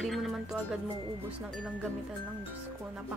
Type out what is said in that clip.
Hindi mo naman to agad mauubos ng ilang gamitan lang. Diyos ko,